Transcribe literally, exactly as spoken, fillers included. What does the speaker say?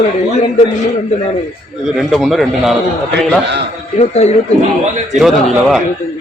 ரெண்டு முந்நூறு, ரெண்டு நானூறு. இது ரெண்டு முந்நூறு, ரெண்டு நானூறு. எத்தனை கிலோ? இருபத்தி இருபத்தஞ்சு. இருபத்தஞ்சு கிலோவா?